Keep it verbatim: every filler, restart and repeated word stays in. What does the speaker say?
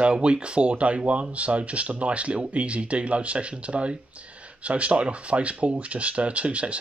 Uh, week four, day one, so just a nice little easy deload session today. So starting off with face pulls, just uh, two sets.